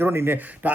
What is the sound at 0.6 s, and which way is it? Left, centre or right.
Speech, right.